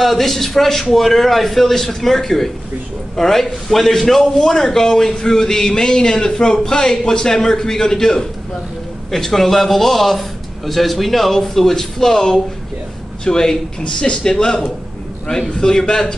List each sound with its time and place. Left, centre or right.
0.0 s a man's voice: centre